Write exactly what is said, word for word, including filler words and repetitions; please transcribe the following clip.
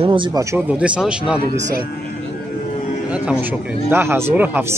Ози бачаҳо додесанш, надодеса. Тамошо кунед, даҳ ҳазору ҳафтсад.